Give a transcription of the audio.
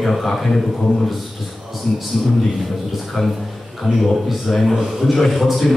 Ihr habt gar keine bekommen und das ist ein Unding. Also das kann überhaupt nicht sein. Ich wünsche euch trotzdem